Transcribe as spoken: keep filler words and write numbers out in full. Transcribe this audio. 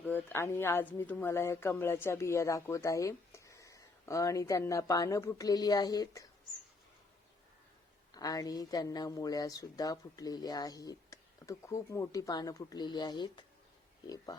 आणि आज मी तुम्हाला ह्या कमळाच्या बिया दाखवत आहे आणि त्यांना पानं फुटलेली आहेत आणि त्यांना मुळ्या सुद्धा फुटलेल्या आहेत. तर खूप मोठी पानं फुटलेली आहेत, हे पहा.